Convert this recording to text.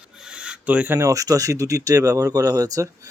তো এখানে 88 দুটি ট্রে ব্যবহার করা হয়েছে।